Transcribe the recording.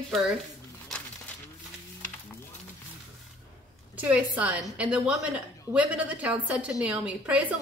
Birth to a son. And the women of the town said to Naomi, "Praise the